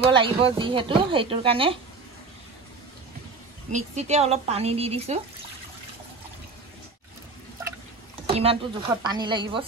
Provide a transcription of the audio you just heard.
লাগিব যিহেতু, সেইটোৰ কাৰণে মিক্সিতে অলপ পানী দি দিছোঁ। কিমানটো জোখত পানী লাগিব।